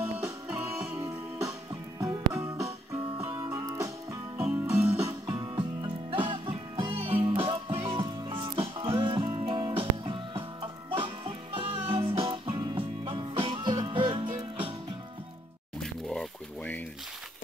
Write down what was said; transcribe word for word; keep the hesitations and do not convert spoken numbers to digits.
Morning walk with Wayne and